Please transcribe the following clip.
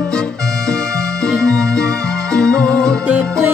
Y no te puedo.